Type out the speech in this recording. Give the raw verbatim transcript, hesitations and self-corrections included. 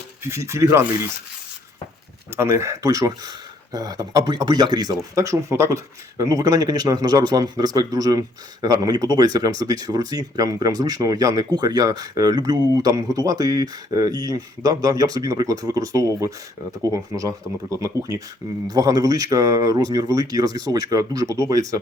Фі- фі- Філігранний різ, а не той, що е, там, аби, аби як різало. Так що, отак от, е, ну, виконання, звісно, ножа, Руслан, респект, друже, гарно. Мені подобається, прям сидить в руці, прям, прям зручно. Я не кухар, я е, люблю там готувати. Е, і да, да, я б собі, наприклад, використовував би е, такого ножа, там, наприклад, на кухні. М, Вага невеличка, розмір великий, розвісовочка дуже подобається.